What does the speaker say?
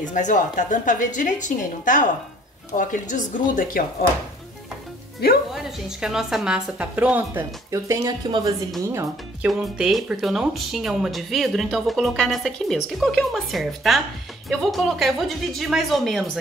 Mas, ó, tá dando pra ver direitinho aí, não tá, ó? Ó, aquele desgruda aqui, ó, ó. Viu? Agora, gente, que a nossa massa tá pronta, eu tenho aqui uma vasilhinha, ó, que eu untei, porque eu não tinha uma de vidro, então eu vou colocar nessa aqui mesmo, que qualquer uma serve, tá? Eu vou colocar, eu vou dividir mais ou menos.